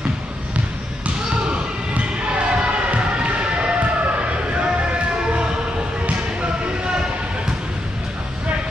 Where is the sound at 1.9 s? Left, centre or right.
Right.